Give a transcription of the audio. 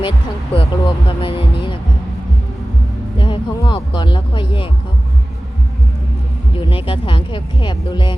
ม็ดทั้งเปลือกรวมกันไปในนี้แหละค่ะ เดี๋ยวให้เขางอกก่อนแล้วค่อยแยกเขา อยู่ในกระถางแคบๆดูแล